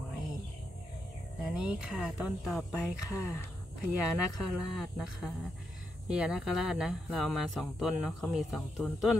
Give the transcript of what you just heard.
และนี่ค่ะต้นต่อไปค่ะพญานาคราชนะคะ พญานาคราชนะเราเอามาสองต้นเนาะเขามีสองต้นต้น